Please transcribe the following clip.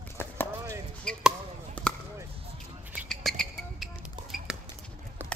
I'm trying. Focus on the point.